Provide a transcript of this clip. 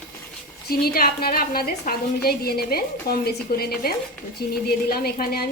চিনিটা আপনারা আপনাদের স্বাদ অনুযায়ী দিয়ে নেবেন, কম বেশি করে নেবেন। তো চিনি দিয়ে দিলাম এখানে আমি।